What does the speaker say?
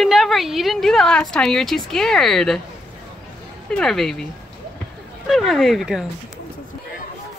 You didn't do that last time. You were too scared. Look at our baby. Look at my baby go.